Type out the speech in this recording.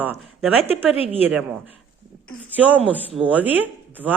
Давайте перевіримо. В цьому слові два.